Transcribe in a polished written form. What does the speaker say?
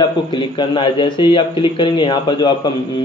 आपको क्लिक करना है। जैसे ही आप क्लिक करेंगे यहाँ पर जो आपका